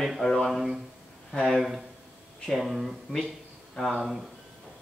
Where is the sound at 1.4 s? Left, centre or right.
Centre.